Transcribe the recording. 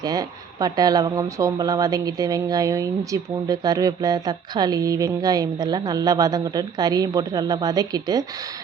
பட்டை, லவங்கம், சோம்பெல்லாம் வதங்கிட்டு வெங்காயம், இஞ்சி, பூண்டு, கருவேப்பிலை, தக்காளி, வெங்காயம் இதெல்லாம் நல்லா வதங்கட்டும். கறியும் போட்டு நல்லா வதக்கிட்டு.